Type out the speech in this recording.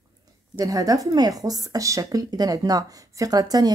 إذا هذا فيما يخص الشكل. إذا عندنا الفقرة الثانية.